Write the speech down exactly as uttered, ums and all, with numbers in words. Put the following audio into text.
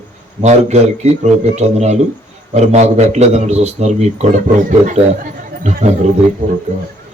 Mark గారికి ప్రభు పేరిట వందనాలు. మరి మాకు పెట్టలేదన్నట్టు చూస్తున్నారు, మీకు కూడా ప్రభు పేరిట హృదయపూర్వక.